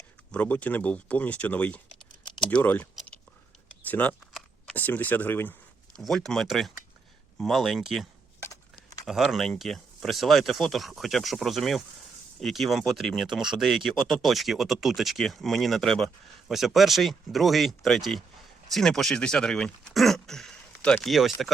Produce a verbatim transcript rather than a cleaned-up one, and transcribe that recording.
В роботі не був, повністю новий. Дюраль. Ціна сімдесят гривень. Вольтметри маленькі, гарненькі. Присилайте фото, хоча б щоб розумів, які вам потрібні, тому що деякі ототочки, ототуточки мені не треба. Ось перший, другий, третій. Ціни по шістдесят гривень. Так, є ось така.